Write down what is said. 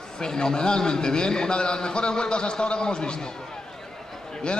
Fenomenalmente bien, una de las mejores vueltas hasta ahora que hemos visto. Bien.